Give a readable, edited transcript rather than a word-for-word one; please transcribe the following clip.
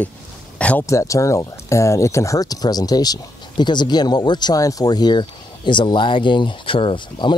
Help that turnover, and it can hurt the presentation because, again, what we're trying for here is a lagging curve.